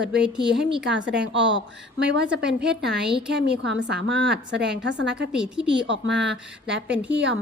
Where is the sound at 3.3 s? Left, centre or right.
Right.